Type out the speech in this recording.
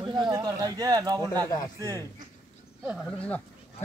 তরকারি দিয়ে লবণ লাগছে।